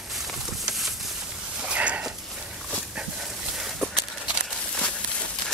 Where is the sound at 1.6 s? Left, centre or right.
Right.